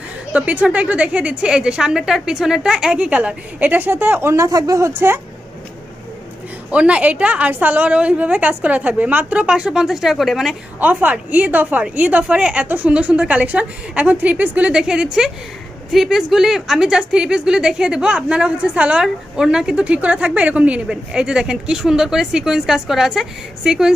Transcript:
তো পিছনটা একটু দেখিয়ে দিচ্ছি, এই যে সামনেরটা আর পিছনেরটা একই কালার। এটার সাথে ওড়না থাকবে হচ্ছে, ওড়না এটা, আর সালোয়ার ওইভাবে কাজ করা থাকবে। মাত্র 550 টাকা করে, মানে অফার, ঈদ অফার, ঈদ অফারে এত সুন্দর সুন্দর কালেকশন। এখন থ্রি পিসগুলি দেখিয়ে দিচ্ছি। থ্রি পিসগুলি আমি জাস্ট থ্রি পিসগুলি দেখিয়ে দেবো, আপনারা হচ্ছে সালোয়ার ওড়না কিন্তু ঠিক করা থাকবে, এরকম নিয়ে নেবেন। এই যে দেখেন কি সুন্দর করে সিকোয়েন্স কাজ করা আছে, সিকোয়েন্স।